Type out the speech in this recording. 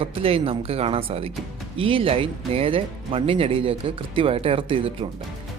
Earth line നമുക്ക് കാണാൻ സാധിക്കും. ഈ ലൈൻ നേരെ മണ്ണിനടിയിലേക്ക് കൃത്യമായിട്ട് എർത്ത് ചെയ്തിട്ടുണ്ട്.